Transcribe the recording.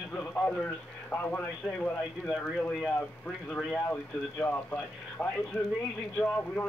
Of others when I say what I do. That really brings the reality to the job. But it's an amazing job. We don't